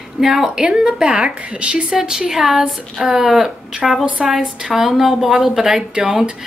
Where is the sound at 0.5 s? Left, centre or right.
Centre.